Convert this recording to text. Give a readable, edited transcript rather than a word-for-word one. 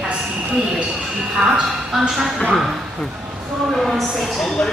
Has been cleared to depart on track 1. 401 Satan.